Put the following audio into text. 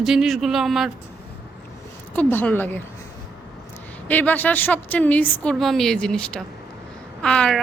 জিনিসগুলো আমার খুব ভালো লাগে। এই বাসার সবচেয়ে মিস করবো আমি এই জিনিসটা। আর।